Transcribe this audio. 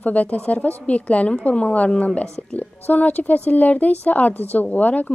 Və təsərrüfat subyektlərinin formalarından bəhs edilib. Sonrakı fəsillərdə isə ardıcıl olaraq.